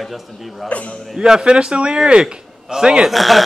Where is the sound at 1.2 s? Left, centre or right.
Centre.